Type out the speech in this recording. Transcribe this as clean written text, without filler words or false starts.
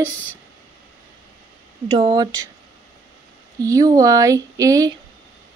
S dot UIA.